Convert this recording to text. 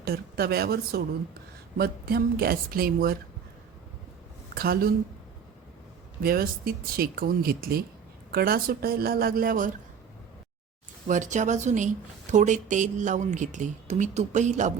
तव्यावर सोडून मध्यम गॅस फ्लेमवर खालून व्यवस्थित शेकवून घेतले. कडा सुटायला लागल्यावर वरच्या बाजूने थोडे तेल लावून घेतले. तुम्ही तूपही लावू.